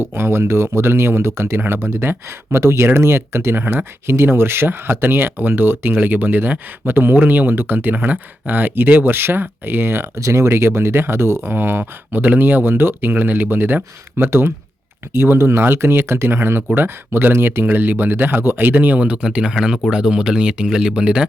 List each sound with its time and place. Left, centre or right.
0.0 s speech: right
1.5 s speech: right
3.6 s speech: right
4.0 s speech: right
10.2 s speech: right
18.7 s speech: right
19.1 s speech: centre